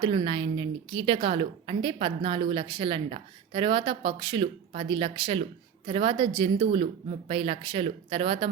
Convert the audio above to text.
ఉన్నాయండి. కీటకాలు అంటే 14 లక్షలంట. తర్వాత పక్షులు 10 లక్షలు, తర్వాత జంతువులు 30 లక్షలు, తర్వాత.